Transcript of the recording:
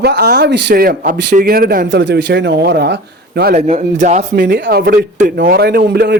അപ്പൊ ആ വിഷയം, അഭിഷേകിനോട് ഡാൻസ് കളിച്ച വിഷയം ജാസ്മിന് അവിടെ ഇട്ട് നോറേന്റെ മുമ്പിൽ അങ്ങ്.